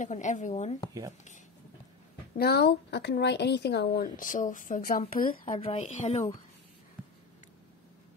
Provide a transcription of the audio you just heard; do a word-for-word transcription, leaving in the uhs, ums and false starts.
Click on everyone. Yep. Now I can write anything I want. So for example, I'd write hello.